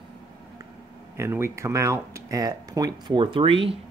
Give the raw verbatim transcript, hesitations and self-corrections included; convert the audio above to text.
And we come out at point four three.